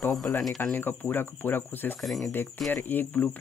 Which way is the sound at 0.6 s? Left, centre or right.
Left.